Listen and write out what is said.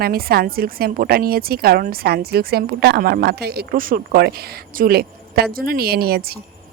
আমি সানসিল্ক শ্যাম্পুটা নিয়েছি, কারণ সানসিল্ক শ্যাম্পুটা আমার মাথায় একটু শ্যুট করে চুলে, তার জন্য নিয়ে নিয়েছি।